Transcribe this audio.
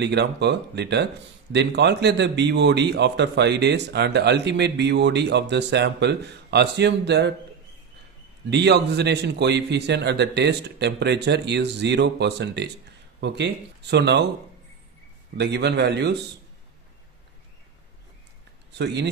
Mg per liter. Then calculate the BOD after 5 days and the ultimate BOD of the sample. Assume that deoxygenation coefficient at the test temperature is 0%. Okay, so now the given values. So